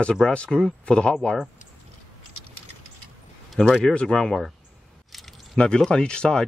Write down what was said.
Has a brass screw for the hot wire. And right here is a ground wire. Now if you look on each side,